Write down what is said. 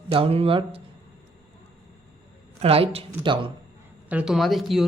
Down inward, right down. তাহলে তোমাদের কী হলো?